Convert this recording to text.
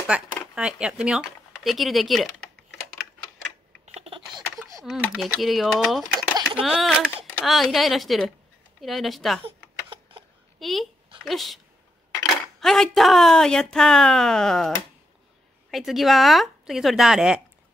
回。はい、やってみよう。できるできる。うん、できるよ。あー、あー、イライラしてる。イライラした。いい？よし。はい、入ったー。やったー。はい、次は？次、それ誰？